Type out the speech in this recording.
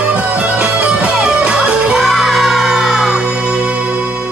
(no speech)